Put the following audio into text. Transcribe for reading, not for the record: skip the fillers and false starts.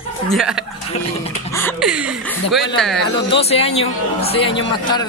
Ya. Después, a los 12 años, 6 años más tarde.